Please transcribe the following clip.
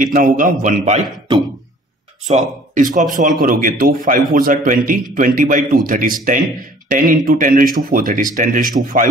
कितना होगा 1/2। सो इसको आप सॉल्व करोगे तो 5 4 are 20, 20 by 2 that is 10, 10 into 10 raise to 4 that is 10 raise to 5।